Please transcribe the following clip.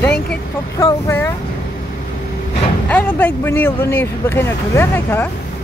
Denk ik, tot zover. En dan ben ik benieuwd wanneer ze beginnen te werken.